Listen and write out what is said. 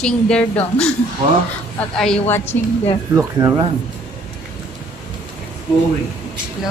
Watching there, Dong? What? What are you watching there? Looking around. Exploring.